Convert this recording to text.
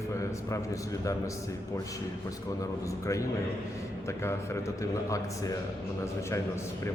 Справжньої солідарності Польщі і польського народу з Україною. Така харитативна акція, вона, звичайно, спрямована.